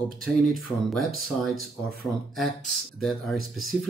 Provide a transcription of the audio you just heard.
Obtain it from websites or from apps that are specifically